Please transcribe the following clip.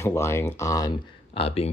Relying on being